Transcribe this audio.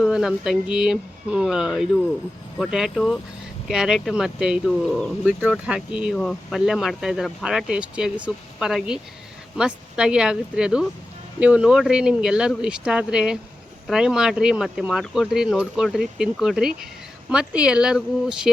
ನಮ್ಮ ತಂಗಿ ಇದು ಪೊಟ್ಯಾಟೊ, ಕ್ಯಾರೆಟ್ ಮತ್ತು ಇದು ಬಿಟ್ರೋಟ್ ಹಾಕಿ ಪಲ್ಯ ಮಾಡ್ತಾಯಿದ್ದಾರೆ. ಭಾಳ ಟೇಸ್ಟಿಯಾಗಿ, ಸೂಪರಾಗಿ, ಮಸ್ತಾಗಿ ಆಗುತ್ತೆ ರೀ ಅದು. ನೀವು ನೋಡಿರಿ, ನಿಮ್ಗೆಲ್ಲರಿಗೂ ಇಷ್ಟ ಆದರೆ ಟ್ರೈ ಮಾಡಿರಿ ಮತ್ತು ಮಾಡಿಕೊಡ್ರಿ, ನೋಡ್ಕೊಡ್ರಿ, ತಿನ್ಕೊಡ್ರಿ ಮತ್ತು ಎಲ್ಲರಿಗೂ.